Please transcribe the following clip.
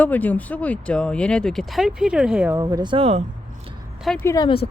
을 지금 쓰고 있죠. 얘네도 이렇게 탈피를 해요. 그래서 탈피를 하면서.